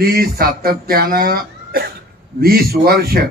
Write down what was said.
सातत्यानं 20 वर्ष.